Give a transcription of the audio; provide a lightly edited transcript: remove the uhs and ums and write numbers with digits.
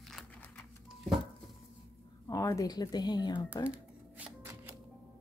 और देख लेते हैं यहाँ पर।